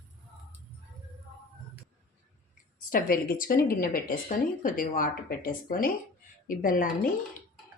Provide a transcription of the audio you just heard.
Stove వెలిగించుకొని గిన్నె పెట్టేసుకొని కొద్దిగా వాటర్ పెట్టేసుకొని ఈ బెల్లాన్ని.